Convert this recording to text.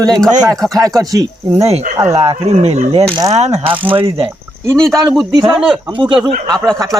લઈને ખખડાય ખખડાય કરશી. એમ નહીં, આ લાકડી મેલે ના ને હાફ મરી જાય. એની તાન બુદ્ધિ છે ને, અંબુ કે શું આપણે ખાટલા.